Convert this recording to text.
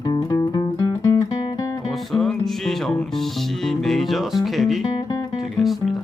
이것은 G형 C major scale이 되겠습니다.